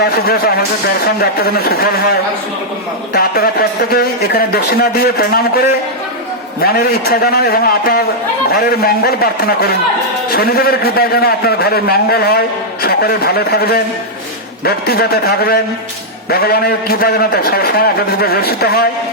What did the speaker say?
ঘোষ আমাদের দর্শন যাত্রা যেন সুফল হয়। তা আপনারা প্রত্যেকেই এখানে দক্ষিণা দিয়ে প্রণাম করে মনের ইচ্ছা জানান এবং আপনার ঘরের মঙ্গল প্রার্থনা করুন। শনিদেবের কৃপায় যেন আপনার ঘরের মঙ্গল হয়, সকলে ভালো থাকবেন, ভক্তিপথে থাকবেন, ভগবানের কৃপা যেন সবসময় আপনাদের উপর বর্ষিত হয়।